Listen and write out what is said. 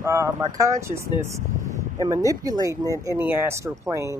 my consciousness and manipulating it in the astral plane.